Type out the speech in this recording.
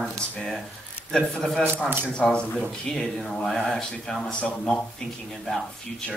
Despair, that for the first time since I was a little kid, in a way, I actually found myself not thinking about the future.